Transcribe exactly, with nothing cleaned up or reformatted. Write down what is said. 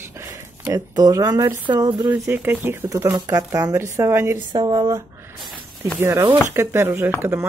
Это тоже она рисовала друзей каких-то. Тут она кота на рисование рисовала. Единорожка, это, наверное, уже когда.